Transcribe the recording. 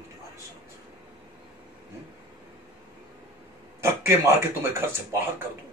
तुम्हारे साथ? धक्के मार के तुम्हें घर से बाहर कर दूं?